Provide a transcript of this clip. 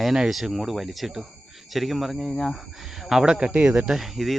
ലൈനഴിച്ച് ഇങ്ങോട്ട് വലിച്ചിട്ടു. ശരിക്കും പറഞ്ഞു കഴിഞ്ഞാൽ അവിടെ കട്ട് ചെയ്തിട്ട് ഇത്.